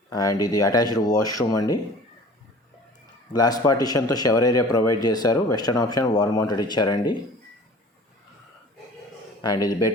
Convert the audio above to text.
And ఇది attached washroom అండి. Glass పార్టిషన్తో shower area provide చేశారు. Western option wall mounted ఇచ్చారండి. అండ్ ఇది బెడ్.